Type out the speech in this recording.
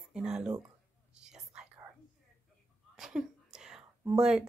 And I look just like her. But